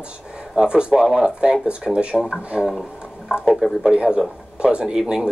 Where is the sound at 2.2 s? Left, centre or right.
Centre.